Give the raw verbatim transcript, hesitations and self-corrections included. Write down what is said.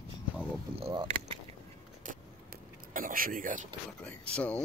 I'll open them up and I'll show you guys what they look like. So.